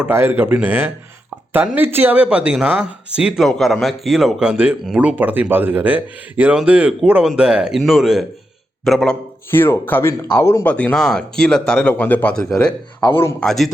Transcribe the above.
ஆயிருக்கு அப்படின்னு தன்னிச்சையாகவே பார்த்தீங்கன்னா சீட்டில் உட்காராம கீழே உட்காந்து முழு படத்தையும் பார்த்துருக்காரு. இதில் வந்து கூட வந்த இன்னொரு பிரபலம் ஹீரோ கவின் அவரும் பார்த்தீங்கன்னா கீழே தரையில் உட்காந்து பார்த்துருக்காரு. அவரும் அஜித்.